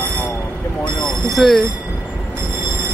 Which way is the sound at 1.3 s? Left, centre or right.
Centre.